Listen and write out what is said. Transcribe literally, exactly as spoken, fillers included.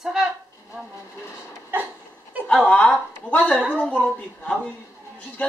Saka Aiwa, mukwanisa here kunongonobika? Zvidya.